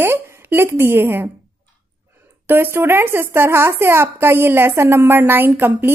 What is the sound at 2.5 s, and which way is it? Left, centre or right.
Speech, right.